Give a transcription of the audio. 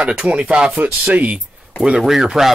A 25-foot C with a rear private.